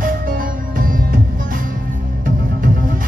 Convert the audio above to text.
(no speech)